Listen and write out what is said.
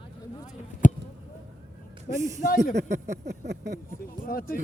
Ben İsrail'im. Sahte.